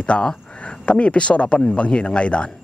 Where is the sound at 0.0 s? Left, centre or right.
Left.